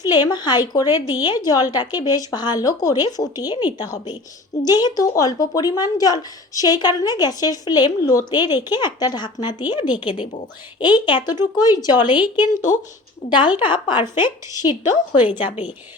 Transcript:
Flame high করে দিয়ে জলটাকে বেশ ভালো করে ফুটিয়ে নিতে হবে। যেহেতু অল্প পরিমাণ জল, সেই কারণে গ্যাসের ফ্লেম লোতে রেখে একটা ঢাকনা দিয়ে ঢেকে দেব। এই এতটুকুই জলেই কিন্তু ডালটা পারফেক্ট সিদ্ধ হয়ে যাবে।